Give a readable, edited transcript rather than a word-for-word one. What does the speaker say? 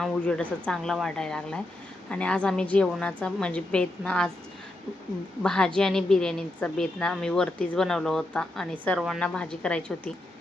उजेड असं चांगला वाटायला लागला आहे. आणि आज आम्ही जेवणाचा म्हणजे बेत ना, आज भाजी आणि बिर्याणीचा बेत ना आम्ही वरतीच बनवला होता आणि सर्वांना भाजी करायची होती.